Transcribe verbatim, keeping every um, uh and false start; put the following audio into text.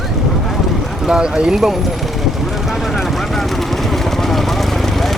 நான் இன்பம்.